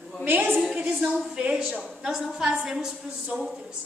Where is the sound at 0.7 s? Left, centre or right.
Centre.